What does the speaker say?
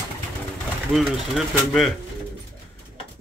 Buyurun size pembe.